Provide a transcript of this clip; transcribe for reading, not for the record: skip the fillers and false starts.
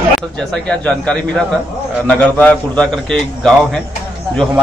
Sir, जैसा कि आज जानकारी मिला था, नगरदा कुर्दा करके एक गांव है जो हमारे।